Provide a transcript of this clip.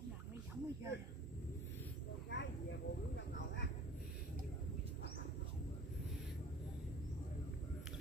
Làm cái võng hết trơn.